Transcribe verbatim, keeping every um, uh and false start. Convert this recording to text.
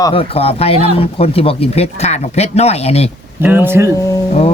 โทษขออภัยนำคนที่บอกกินเผ็ดขาดบอกเผ็ดน้อยอันนี้ ลืมชื่อ โอ้